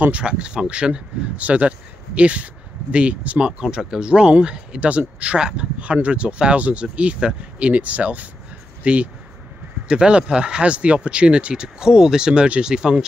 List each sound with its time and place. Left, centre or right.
0.2 s speech: centre